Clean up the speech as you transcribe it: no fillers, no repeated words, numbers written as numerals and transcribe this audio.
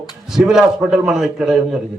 Civil hospital మనం ఇక్కడ జరిగింది.